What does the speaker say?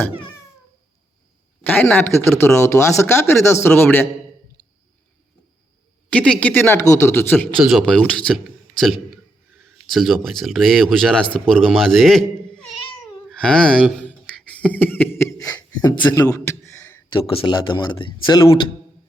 काय नाटकं करतो राव तू? असं का करीत असतो रे बाबड्या? किती किती नाटकं उतरतो. चल चल झोपाय, उठ, चल चल चल झोपाय, चल रे. हुशार असतं पोरग माझं. हां, चल उठ. तो कसं लाता मारते. चल उठ.